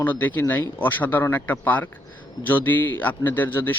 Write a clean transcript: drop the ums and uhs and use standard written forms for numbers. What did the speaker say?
দেখি নাই, অসাধারণ একটা পার্ক। যদি আপনাদের যদি